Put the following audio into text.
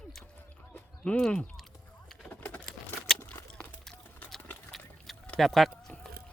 แซ่บคัก